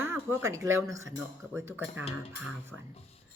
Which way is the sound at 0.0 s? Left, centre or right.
Centre.